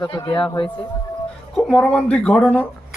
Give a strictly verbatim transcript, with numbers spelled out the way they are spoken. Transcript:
তো দেওয়া হয়েছে। খুব মর্মান্তিক ঘটনা।